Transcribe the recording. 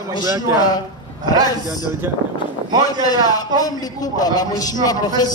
Mheshimiwa Rais, moja ya ombi kubwa la Mheshimiwa Profesa.